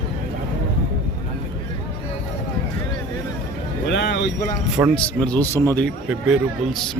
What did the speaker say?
Friends, మీరు చూస్తున్నది Pebbair bulls.